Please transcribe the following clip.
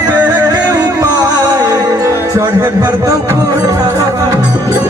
के उपाय चढ़े पर तो।